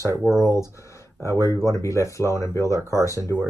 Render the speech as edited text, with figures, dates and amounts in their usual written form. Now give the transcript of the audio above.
World, where we want to be left alone and build our cars and do our